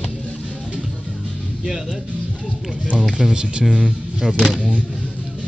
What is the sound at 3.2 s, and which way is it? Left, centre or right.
Speech, right.